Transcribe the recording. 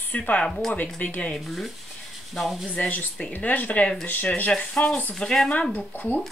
Super beau avec Béguin bleu. Donc, vous ajustez. Là, je fonce vraiment beaucoup.